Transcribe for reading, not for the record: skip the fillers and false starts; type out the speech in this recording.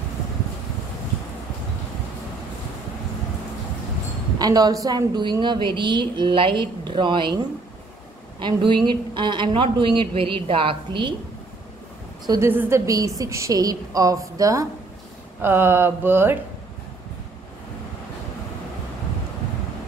And also I am doing a very light drawing. I'm not doing it very darkly. So this is the basic shape of the bird.